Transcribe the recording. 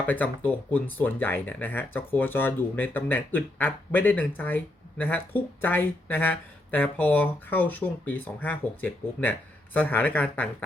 ประจำตัวของคุณส่วนใหญ่เนี่ยนะฮะจะโคจรอยู่ในตำแหน่งอึดอัดไม่ได้ดังใจนะฮะทุกข์ใจนะฮะแต่พอเข้าช่วงปี 2567 ปุ๊บเนี่ยสถานการณ์ต่าง